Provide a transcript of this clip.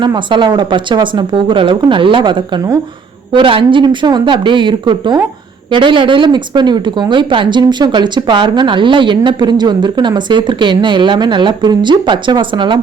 மசாலாவோட பச்சை வாசனை போகிற அளவுக்கு நல்லா வதக்கணும். ஒரு 5 நிமிஷம் வந்து அப்படியே இருக்கட்டும். இடையில இடையில மிக்ஸ் பண்ணி விட்டுக்கோங்க. இப்போ 5 நிமிஷம் கழித்து பாருங்கள், நல்லா எண்ணெய் பிரிஞ்சு வந்திருக்கு. நம்ம சேர்த்துருக்க எண்ணெய் எல்லாமே நல்லா பிரிஞ்சு பச்சை வாசனைலாம்.